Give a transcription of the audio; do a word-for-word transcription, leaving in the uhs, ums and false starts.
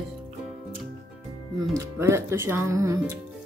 Mm, wala to siyang.